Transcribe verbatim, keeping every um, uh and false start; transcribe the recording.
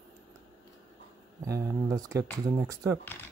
And let's get to the next step.